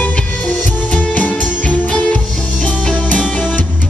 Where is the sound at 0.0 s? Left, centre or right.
Left.